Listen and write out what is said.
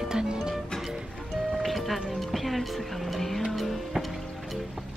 계단은 피할 수가 없네요.